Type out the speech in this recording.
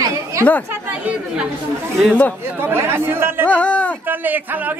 ल ल। शीतलले एक थाल अघि।